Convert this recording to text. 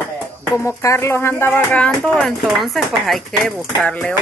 Como Carlos anda vagando, entonces pues hay que buscarle.